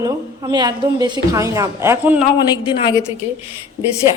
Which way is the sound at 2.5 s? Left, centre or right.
Centre.